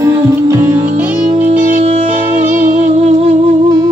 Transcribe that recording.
(no speech)